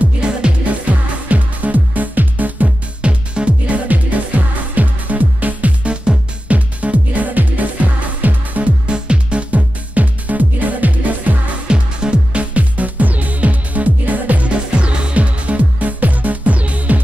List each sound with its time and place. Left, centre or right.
0.2 s music: right
8.8 s music: centre
11.6 s music: centre